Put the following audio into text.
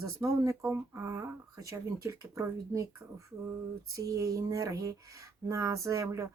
Засновником, хоча він тільки провідник цієї енергії на землю.